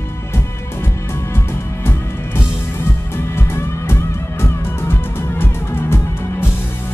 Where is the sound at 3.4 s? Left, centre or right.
Left.